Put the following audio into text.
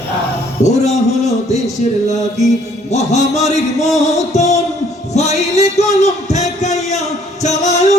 ওরা হলো দেশের লাগি মহামারীর মতন, ফাইলে কলম ঠেকাইয়া চালায়।